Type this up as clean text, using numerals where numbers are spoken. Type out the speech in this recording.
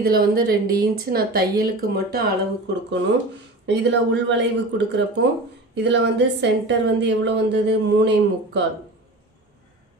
இதில் வந்து 2 இன்ச்சு நான் தையலுக்கு மட்டும் அளவு கொடுக்கணும். இதில் உள்வளைவு கொடுக்குறப்போ இதில் வந்து சென்டர் வந்து எவ்வளோ வந்தது, 3.75.